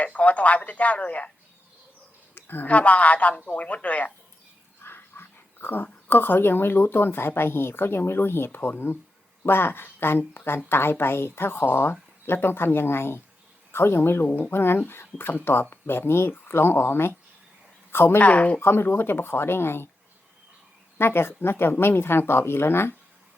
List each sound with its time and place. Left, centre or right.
0.0 s a woman's voice: left
2.3 s a sound: left
2.6 s a woman's voice: left
4.8 s speech: left
14.3 s a woman's voice: left
14.5 s speech: left
18.2 s a woman's voice: left
18.6 s speech: left
21.0 s speech: left